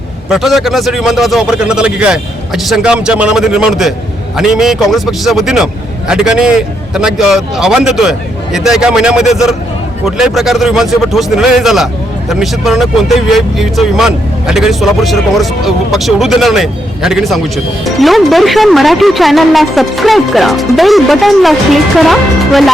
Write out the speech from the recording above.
भ्रष्टाचार करण्यासाठी विमानतळाचा वापर करण्यात आला की काय, अशी शंका आमच्या मनामध्ये निर्माण होते. आणि मी काँग्रेस पक्षाच्या वतीनं या ठिकाणी त्यांना आव्हान देतोय, येत्या एका महिन्यामध्ये जर कुठल्याही प्रकारचा विमानसेवेवर ठोस निर्णय नाही झाला तर निश्चितपणे कोणत्याही VIPचं विमान या ठिकाणी सोलापूर शहर काँग्रेस पक्ष उडू देणार नाही, या ठिकाणी सांगू इच्छितो. लोकदर्शन मराठी चॅनलला सबस्क्राईब करा, बेल बटनला क्लिक करा व.